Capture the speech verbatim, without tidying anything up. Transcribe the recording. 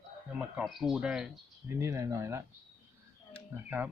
มากอบกู้ได้นิดๆหน่อยๆแล้ว นะครับ